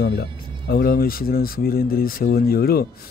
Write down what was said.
합니다. 아브라함의 시대는 수메르인들이 세운 여러